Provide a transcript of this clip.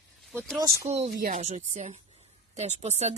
Потрошку в'яжуться. Теж посадила.